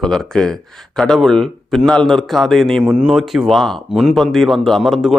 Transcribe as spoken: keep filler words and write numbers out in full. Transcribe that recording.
கடவுள் பின்னால் நிற்காதே, நீ முன்னோக்கி வா, முன்பந்தியில் வந்து அமர்ந்து.